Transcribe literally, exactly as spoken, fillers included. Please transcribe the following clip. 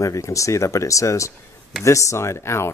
If you can see that, but it says this side out.